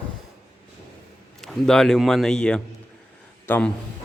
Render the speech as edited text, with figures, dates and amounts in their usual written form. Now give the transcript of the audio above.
Далі в мене є там.